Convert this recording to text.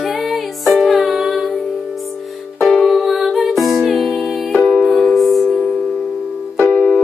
Que estás tão abatida assim?